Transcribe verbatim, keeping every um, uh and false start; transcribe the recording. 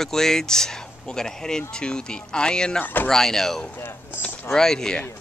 Everglades. We're gonna head into the Iron Rhino right here.